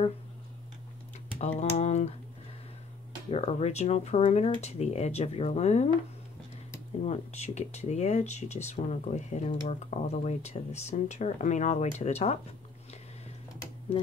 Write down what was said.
Along your original perimeter to the edge of your loom. And once you get to the edge, you just want to go ahead and work all the way to the center, I mean all the way to the top. And